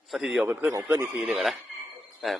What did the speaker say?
ซะทีเดียวเป็นเพื่อนของเพื่อนอีกทีหนึ่งอะนะ แต่